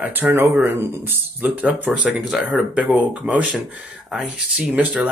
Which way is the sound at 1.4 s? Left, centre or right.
Right.